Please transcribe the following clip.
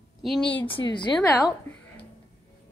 You need to zoom out.